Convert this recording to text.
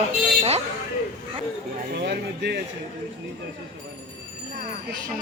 হ্যাঁ। সবার মধ্যেই আছে।